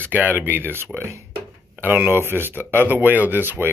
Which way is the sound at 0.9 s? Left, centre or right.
Right.